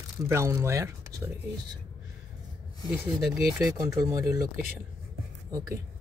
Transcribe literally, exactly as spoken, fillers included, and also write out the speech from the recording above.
Brown wire. Sorry, is this is the gateway control module location. Okay.